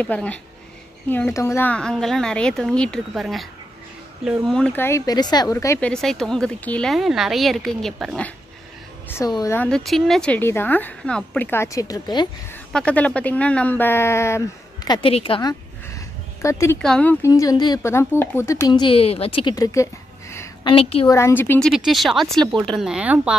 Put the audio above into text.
பாருங்கள், இங்கே ஒன்று தொங்குதான், அங்கெல்லாம் நிறைய தொங்கிட்டு இருக்கு பாருங்கள். இல்லை ஒரு 3 காய் பெருசாக, ஒரு காய் பெருசாகி தொங்குது கீழே, நிறைய இருக்குது இங்கே பாருங்கள். ஸோ இதான் வந்து சின்ன செடி தான், நான் அப்படி காய்ச்சிட்ருக்கு. பக்கத்தில் பார்த்திங்கன்னா நம்ம கத்திரிக்காயும் பிஞ்சு வந்து இப்போ தான் பூ பூத்து பிஞ்சு வச்சுக்கிட்டு இருக்கு. அன்னைக்கு ஒரு 5 பிஞ்சு பிச்சு ஷார்ட்ஸில் போட்டிருந்தேன்.